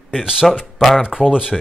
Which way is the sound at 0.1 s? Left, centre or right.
Centre.